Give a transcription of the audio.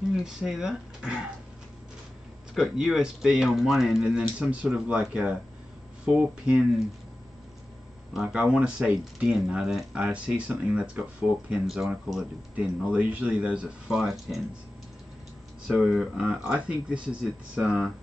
Can you see that? It's got USB on one end and then some sort of like a 4-pin, like I want to say DIN. I see something that's got 4 pins, I want to call it a DIN, although usually those are 5 pins. So I think this is its